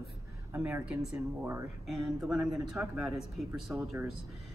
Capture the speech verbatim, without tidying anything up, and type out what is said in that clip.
Americans in war. And the one I'm going to talk about is Paper Soldiers.